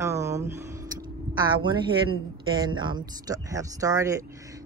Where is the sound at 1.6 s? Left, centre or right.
Centre.